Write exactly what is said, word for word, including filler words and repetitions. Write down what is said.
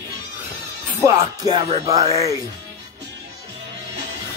Fuck everybody!